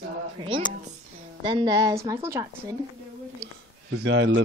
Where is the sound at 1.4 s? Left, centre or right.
Centre.